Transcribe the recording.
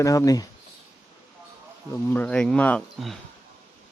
นะครับนี่ ลมแรงมาก